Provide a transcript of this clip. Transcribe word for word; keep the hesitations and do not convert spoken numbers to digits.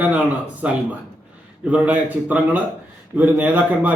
ആണ് സൽമാൻ. ഇവരുടെ ചിത്രങ്ങൾ, ഇവർ നേതാക്കന്മാർ.